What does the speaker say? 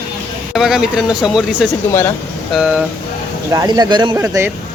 बघा मित्रांनो, समोर दिसत असेल तुम्हाला, गाडीला गरम करतायत.